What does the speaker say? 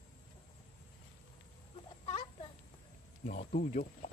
Empat apa? No, tujuh.